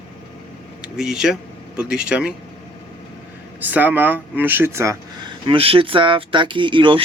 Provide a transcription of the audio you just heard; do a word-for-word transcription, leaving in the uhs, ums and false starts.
Widzicie? Pod liściami? Sama mszyca. Mszyca w takiej ilości.